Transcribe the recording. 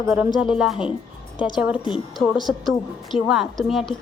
गरम झालेला आहे, त्याच्यावरती थोडंसं तूप किंवा तुम्ही या ठिकाणी.